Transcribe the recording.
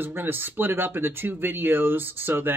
We're going to split it up into two videos so that